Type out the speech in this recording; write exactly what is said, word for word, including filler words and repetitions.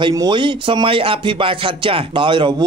មួយ សម័យអភិបាលខេត្តចាស់ ដោយរវ